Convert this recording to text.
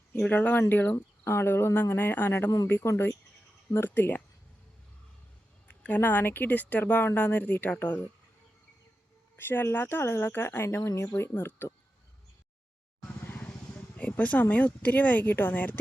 ഇവിടെയുള്ള വണ്ടികളും ആളുകളും ഒന്നും അങ്ങനെ ആനയുടെ മുമ്പിൽ കൊണ്ടുപോയി നിർത്തില്ല. കാരണം ആനയ്ക്ക് ഡിസ്റ്റർബ് ആവണ്ടെന്ന് കരുതിയിട്ടാട്ടോ അത്. പക്ഷെ അല്ലാത്ത ആളുകളൊക്കെ അതിന്റെ മുന്നിൽ പോയി നിർത്തും. ഇപ്പോൾ സമയം ഒത്തിരി വൈകിട്ടോ. നേരത്തെ.